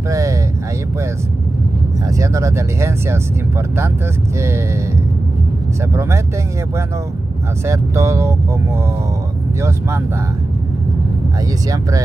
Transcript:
Ahí pues haciendo las diligencias importantes que se prometen, y es bueno hacer todo como Dios manda. Allí siempre.